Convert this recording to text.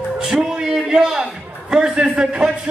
Julian Young versus the Country.